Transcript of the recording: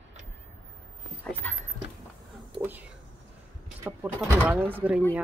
Ahí está. Uy, esta puerta me va a desgreñar.